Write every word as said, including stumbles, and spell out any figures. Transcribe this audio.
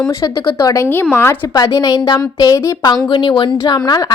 நிமிஷத்துக்கு தொடங்கி மார்ச் பதினைந்தாம் தேதி பங்குனி ஒன்றாம் நாள்.